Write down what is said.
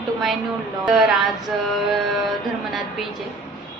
To my new vlog. तर आज धर्मनाथ बीज आहे.